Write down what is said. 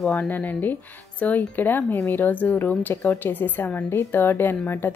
బాగున్నానండి. సో ఇక్కడ మేము ఈరోజు రూమ్ చెక్అవుట్ చేసేసామండి. థర్డ్ డే అనమాట.